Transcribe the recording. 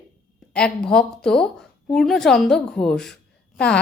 এক ভক্ত পূর্ণচন্দ্র ঘোষ। তাঁর।